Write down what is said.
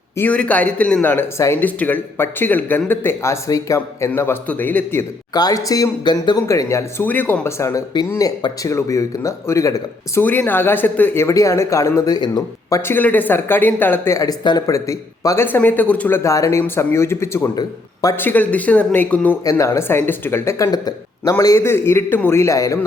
ഈ ഒരു കാര്യത്തിൽ നിന്നാണ് സയന്റിസ്റ്റുകൾ പക്ഷികൾ ഗന്ധത്തെ ആശ്രയിക്കാം എന്ന വസ്തുതയിലെത്തിയത്. കാഴ്ചയും ഗന്ധവും കഴിഞ്ഞാൽ സൂര്യകോമ്പസാണ് പിന്നെ പക്ഷികൾ ഉപയോഗിക്കുന്ന ഒരു ഘടകം. സൂര്യൻ ആകാശത്ത് എവിടെയാണ് കാണുന്നത് എന്നും പക്ഷികളുടെ സർക്കാഡിയൻ താളത്തെ അടിസ്ഥാനപ്പെടുത്തി പകൽ സമയത്തെക്കുറിച്ചുള്ള ധാരണയും സംയോജിപ്പിച്ചുകൊണ്ട് പക്ഷികൾ ദിശ നിർണ്ണയിക്കുന്നു എന്നാണ് സയന്റിസ്റ്റുകളുടെ കണ്ടെത്തൽ. നമ്മൾ ഏത് ഇരുട്ട് മുറിയിലായാലും.